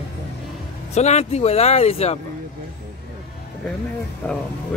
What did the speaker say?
Son las antigüedades, dice papá. 3 meses estábamos.